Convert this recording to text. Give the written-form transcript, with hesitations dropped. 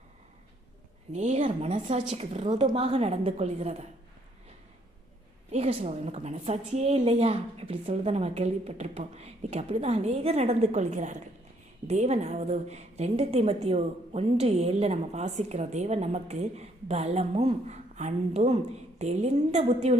அநேகர் மனசாட்சிக்கு விரோதமாக நடந்து கொள்கிறதா? அநேகர் சொல்லுவாங்க, எனக்கு மனசாட்சியே இல்லையா இப்படி சொல்றதை நம்ம கேள்விப்பட்டிருப்போம். இன்னைக்கு அப்படிதான் அநேகர் நடந்து கொள்கிறார்கள். தேவன் அதாவது 2 தீமோத்தேயு 1:7 நம்ம வாசிக்கிறோம், தேவன் நமக்கு பலமும் அன்பும் தெளிந்த புத்தி.